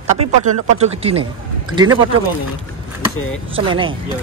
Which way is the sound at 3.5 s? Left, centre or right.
Centre.